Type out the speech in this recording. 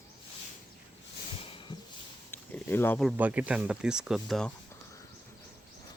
ఈ లోపల బకెట్ అంట తీసుకొద్దాం.